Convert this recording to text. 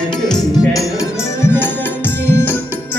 ತುಂಟ ನೋಟದಲ್ಲಿ.